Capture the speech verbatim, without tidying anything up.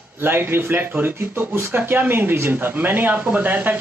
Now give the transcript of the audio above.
Light reflect हो रही थी, तो उसका क्या मेन रीजन था? तो मैंने आपको बताया था।